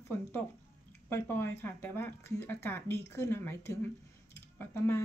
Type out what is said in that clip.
ฝนตกปล่อยๆค่ะ แต่ว่าคืออากาศดีขึ้นนะหมายถึง ประมาณ